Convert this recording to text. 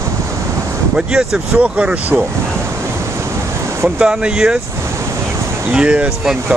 В Одессе все хорошо. Фонтаны есть? Есть фонтаны.